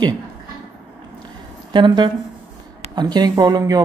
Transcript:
Okay, त्यानंतर आणखीन एक प्रॉब्लेम घेऊ.